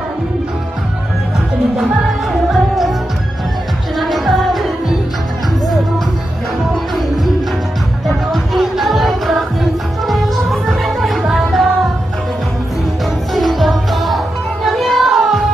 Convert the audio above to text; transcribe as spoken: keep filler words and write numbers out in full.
Je n'étais pas heureuse, je n'avais pas de vie. Dans mon pays, la cantine.